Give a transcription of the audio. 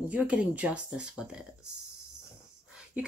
You're getting justice for this. You